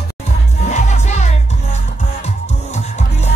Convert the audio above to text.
One more time.